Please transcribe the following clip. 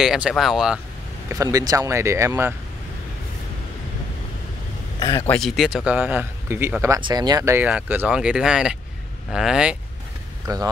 Em sẽ vào cái phần bên trong này để em quay chi tiết cho các quý vị và các bạn xem nhé. Đây là cửa gió ghế thứ hai này. Đấy, cửa gió.